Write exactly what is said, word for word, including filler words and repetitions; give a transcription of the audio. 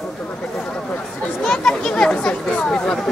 Nie taky.